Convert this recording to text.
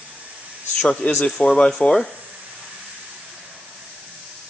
This truck is a 4x4.